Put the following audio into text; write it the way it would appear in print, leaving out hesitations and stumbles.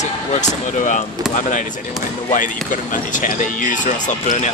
It works similar to laminators anyway, in the way that you've got to manage how they're used, or else they'll burn out.